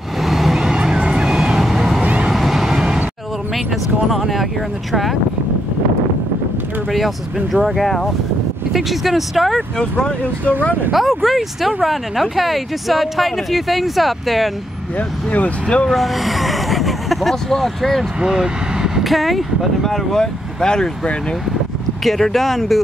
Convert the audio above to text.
Got a little maintenance going on out here in the track. Everybody else has been drug out. You think she's going to start? It was running. It was still running. Oh, great. Still running. Okay, just tighten a few things up then. Yep, it was still running. Lost a lot of trans fluid. Okay. But no matter what, the battery's brand new. Get her done, boot.